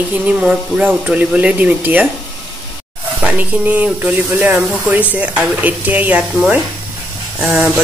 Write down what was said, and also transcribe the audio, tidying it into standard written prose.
এইখিনি মই পূৰা উতলিবলৈ দিম। এতিয়া পানীখিনি উতলিবলৈ আৰম্ভ কৰিছে আৰু এতিয়া ইয়াত মই।